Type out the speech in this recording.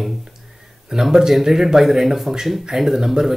The number generated by the random function and the number